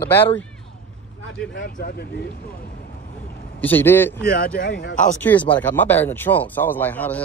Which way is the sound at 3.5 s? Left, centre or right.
Centre.